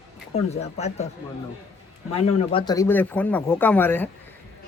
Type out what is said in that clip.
કોણ છે આ પાતર? માનવના પાતર. એ બધા ફોનમાં ઘોકા મારે છે.